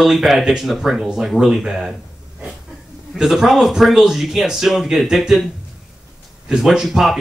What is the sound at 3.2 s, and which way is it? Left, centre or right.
Speech, centre.